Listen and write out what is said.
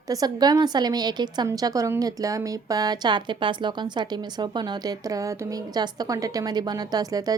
तर सगळे मसाले मी एक एक चमचा करून घेतलं. मी 4 ते 5 लोकांसाठी मिसळ बनवते, तर तुम्ही जास्त क्वांटिटीमध्ये बनवत असले तर.